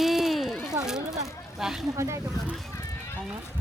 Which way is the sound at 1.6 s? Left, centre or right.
Centre.